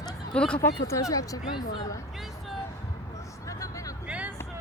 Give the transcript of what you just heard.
Bunu kapak fotoğrafı yapacaklar bu arada.